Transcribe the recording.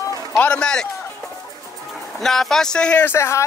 Automatic. Now, if I sit here and say hi.